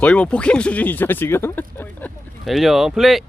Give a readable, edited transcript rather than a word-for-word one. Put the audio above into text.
거의 뭐 폭행 수준이죠 지금. 자, 1영 플레이.